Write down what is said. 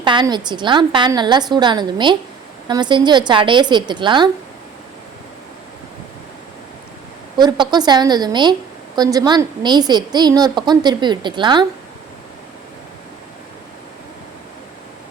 Pan வச்சுக்கலாம். Pan நல்லா சூடானதுமே நம்ம செஞ்சு வச்ச அடையை சேர்த்துக்கலாம். ஒரு பக்கம் செவந்ததுமே கொஞ்சமாக நெய் சேர்த்து இன்னொரு பக்கம் திருப்பி விட்டுக்கலாம்.